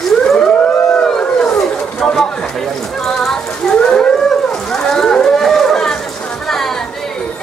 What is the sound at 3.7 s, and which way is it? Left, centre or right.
Whale vocalization, centre.